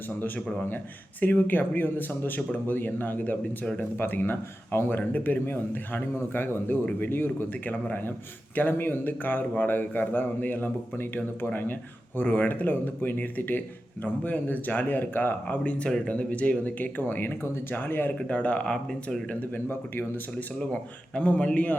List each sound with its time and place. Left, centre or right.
1.2 s speech: left
16.0 s speech: left
18.2 s speech: left
19.3 s speech: left
21.2 s speech: centre